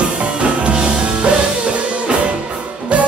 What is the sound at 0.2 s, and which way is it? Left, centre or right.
Music, right.